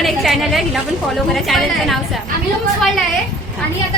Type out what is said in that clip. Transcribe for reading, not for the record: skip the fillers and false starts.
एक चॅनल आहे, हिला पण फॉलो करा. चॅनलचं नाव सांग. आम्ही वर्ल्ड आहे आणि आता.